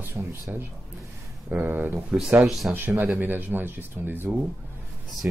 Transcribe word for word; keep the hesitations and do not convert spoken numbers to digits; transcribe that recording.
Du S A G. Euh, donc le S A G, c'est un schéma d'aménagement et de gestion des eaux. C'est